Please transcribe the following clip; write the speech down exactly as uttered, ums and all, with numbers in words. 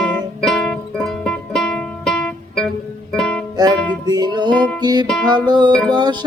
একদিনও কি ভালোবাসা।